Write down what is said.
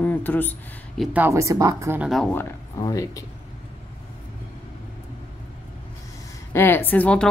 E tal, vai ser bacana, da hora. Olha aqui. Vocês vão trocar.